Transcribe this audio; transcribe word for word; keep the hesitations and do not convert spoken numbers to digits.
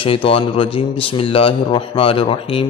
शैतानिर्रजीम। बिस्मिल्लाहिर्रहमानिर्रहीम।